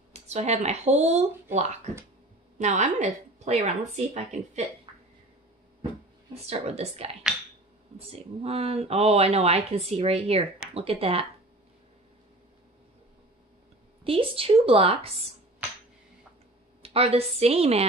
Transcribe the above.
So I have my whole block. Now I'm gonna play around. Let's see if I can fit. Let's start with this guy. Let's see, one. Oh, I know, I can see right here. Look at that. These two blocks are the same